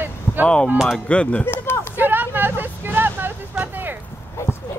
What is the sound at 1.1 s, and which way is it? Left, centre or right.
Speech, centre.